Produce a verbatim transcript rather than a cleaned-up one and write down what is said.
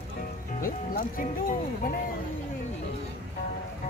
ปึ๊บลองชิมดูมาเลย